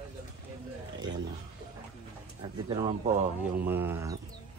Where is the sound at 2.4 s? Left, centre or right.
Centre.